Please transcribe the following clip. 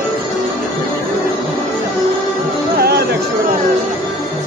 هذاك شو.